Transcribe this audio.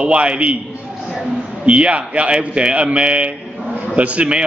外力一样要 F 等于 ma，可是没有。